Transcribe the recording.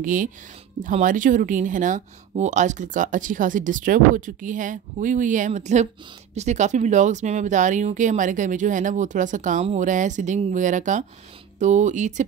हमारी जो रूटीन है ना वो आजकल का अच्छी खासी डिस्टर्ब हो चुकी है, हुई हुई है। मतलब पिछले काफ़ी व्लॉग्स में मैं बता रही हूँ कि हमारे घर में जो है ना वो थोड़ा सा काम हो रहा है सीलिंग वगैरह का, तो ईद से।